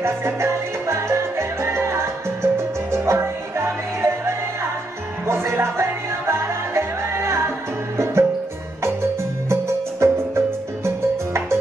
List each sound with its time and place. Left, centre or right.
0.0 s salsa music: right
1.6 s music: right
5.2 s music: right
9.5 s music: right